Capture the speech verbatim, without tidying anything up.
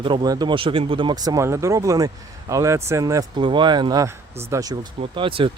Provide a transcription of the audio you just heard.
Дороблений. Я думаю, що він буде максимально дороблений, але це не впливає на здачу в експлуатацію.